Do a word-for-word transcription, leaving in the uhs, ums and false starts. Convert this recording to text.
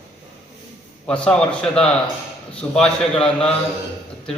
ಹೊಸ ವರ್ಷದ ಶುಭಾಶಯಗಳನ್ನು.